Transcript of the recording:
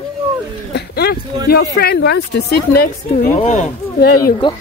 Your friend wants to sit next to you. Oh. There you go.